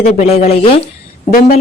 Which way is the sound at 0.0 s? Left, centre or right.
Left.